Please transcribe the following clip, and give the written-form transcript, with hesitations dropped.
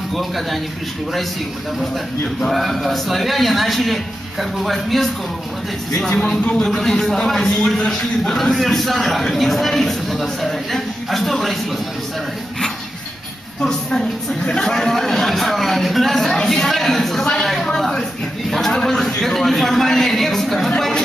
Монгол, когда они пришли в Россию, потому что славяне начали как бы в отместку вот эти монголы, которые там, они не дошли до Вот, например, Сарай. У них столица была Сарай, да? А что в России теперь Сарай? Тоже столица. У них столица Сарай была. Так что вот это неформальная лексика. Мы